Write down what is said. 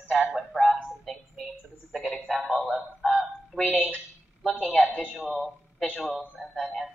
What graphs and things mean. So this is a good example of reading, looking at visuals, and then